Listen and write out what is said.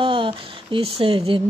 इस।